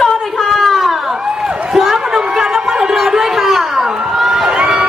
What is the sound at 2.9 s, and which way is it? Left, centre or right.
Run, centre.